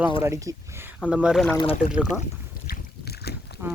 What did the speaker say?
ஒரு அடிக்கு. அந்த மாதிரி தான் நாங்கள் நட்டுட்ருக்கோம்.